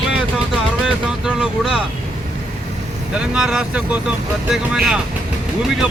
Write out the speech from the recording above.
60వ సంవత్సరంలో కూడా తెలంగాణ రాష్ట్రం కోసం ప్రత్యేకమైన భూమిక.